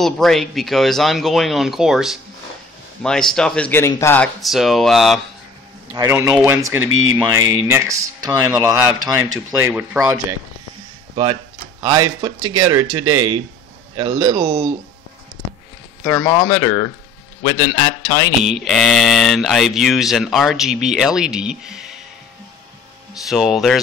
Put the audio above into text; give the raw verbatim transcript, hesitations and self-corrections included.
Break because I'm going on course. My stuff is getting packed, so uh, I don't know when's gonna be my next time that I'll have time to play with project. But I've put together today a little thermometer with an ATtiny, and I've used an R G B L E D. So there's